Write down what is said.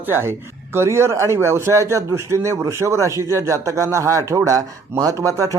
आहे. करिअर आणि व्यवसायाच्या दृष्टीने वृषभ राशीच्या जातकांना हा आठवडा महत्त्वाचा.